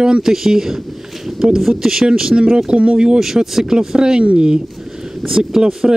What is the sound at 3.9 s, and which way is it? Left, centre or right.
Speech, right.